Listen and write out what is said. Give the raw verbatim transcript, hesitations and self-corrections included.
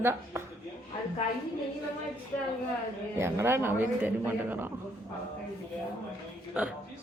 தான். அது கை நீளமா வச்சுட்டாங்க அது. எங்கடா நவீன் தெரிய மாட்டேங்கிறான்.